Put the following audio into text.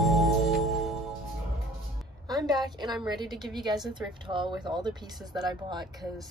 I'm back and I'm ready to give you guys a thrift haul with all the pieces that I bought because